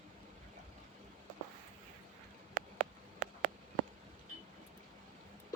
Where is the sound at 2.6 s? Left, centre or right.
Right.